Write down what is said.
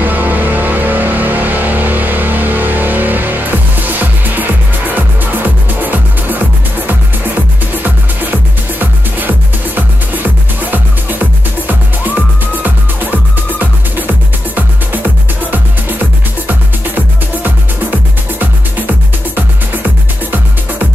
(no speech)